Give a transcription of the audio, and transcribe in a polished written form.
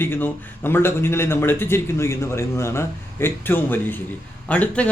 നമ്മളുടെ കുഞ്ഞുങ്ങളെ നമ്മൾ എത്തിച്ചിരിക്കുന്നു എന്ന് പറയുന്നതാണ് ഏറ്റവും വലിയ ശരി. അടുത്ത.